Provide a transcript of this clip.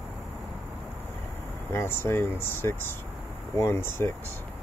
Now it's saying 616.